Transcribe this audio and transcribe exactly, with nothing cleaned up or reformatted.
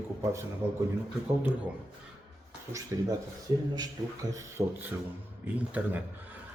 Купався на балконі. Ну, прикол в другому. Слушайте, ребята, сильна штука социум и интернет.